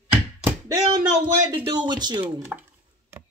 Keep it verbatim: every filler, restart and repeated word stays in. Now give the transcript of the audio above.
They don't know what to do with you.